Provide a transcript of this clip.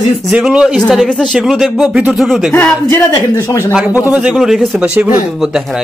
যেগুলো স্টার রেখেছেন সেগুলো দেখবো, ভিতর থেকেও দেখবো। হ্যাঁ, আপনি যেটা দেখেন সমস্যা নাই। আগে প্রথমে যেগুলো রেখেছেন বা সেগুলো দেখেন।